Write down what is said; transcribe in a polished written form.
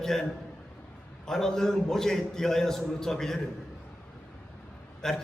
Aralığın boca ettiği ayazı unutabilirim.